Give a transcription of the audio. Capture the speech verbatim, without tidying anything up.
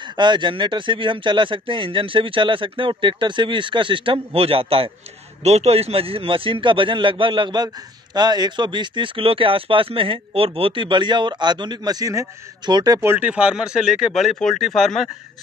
Generator से भी हम चला सकते हैं, इंजन से भी चला सकते हैं और ट्रैक्टर से भी इसका सिस्टम हो जाता है। दोस्तों इस मशीन का वजन लगभग लगभग एक सौ बीस तीस किलो के आसपास में है और बहुत ही बढ़िया और आधुनिक मशीन है। छोटे पोल्ट्री फार्मर से लेके बड़े पोल्ट्री फार्मर।